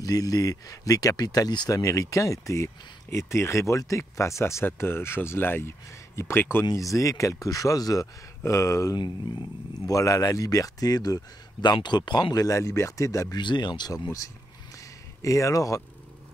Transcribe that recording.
Les capitalistes américains étaient révoltés face à cette chose-là. Ils préconisaient quelque chose, voilà, la liberté d'entreprendre et la liberté d'abuser, en somme aussi. Et alors,